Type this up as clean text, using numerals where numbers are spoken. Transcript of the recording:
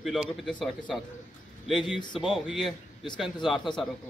Vlogger pigeon के साथ। ले जी, सुबह हो गई है, जिसका इंतज़ार था सारों को।